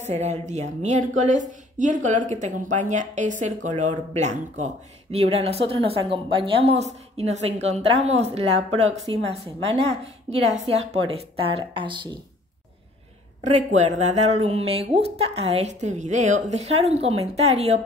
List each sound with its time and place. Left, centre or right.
0.1 s a woman's voice: right
9.7 s speech: right
10.3 s speech: right
13.7 s speech: right